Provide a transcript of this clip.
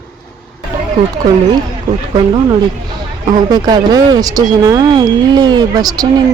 ಕೂತ್ಕೊಂಡ್ವಿ. ಕೂತ್ಕೊಂಡು ನೋಡಿ, ಹೋಗಬೇಕಾದ್ರೆ ಎಷ್ಟು ಜನ ಇಲ್ಲಿ ಬಸ್ ಸ್ಟ್ಯಾಂಡಿಂದ.